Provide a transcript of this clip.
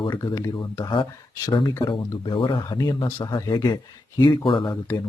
ವರ್ಗದಲ್ಲಿರುವಂತಹ ಶ್ರಮಿಕರ ಒಂದು ಬೆವರ ಹನಿಯನ್ನ ಸಹ ಹೇಗೆ ಹೀರಿಕೊಳ್ಳಲಾಗುತ್ತೆ.